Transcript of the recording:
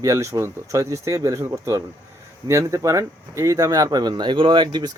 42 পর্যন্ত, 36 থেকে 42 পর্যন্ত পড়তে পারবেন। নিয়ে নিতে পারেন, এই দামে আর পাবেন না। এগুলো এক দুই পিস।